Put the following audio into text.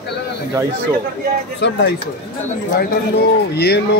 250। सब 250। स्वेटर लो, ये लो।